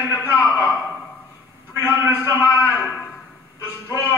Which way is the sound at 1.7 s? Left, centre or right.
Right.